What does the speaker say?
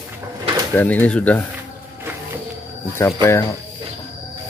Dan ini sudah mencapai.